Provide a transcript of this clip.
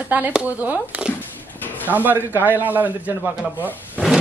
வறுத்தாலே போதும். சாம்பாருக்கு காயெல்லாம் நல்லா வெந்துருச்சான்னு பார்க்கலாம். இப்போ.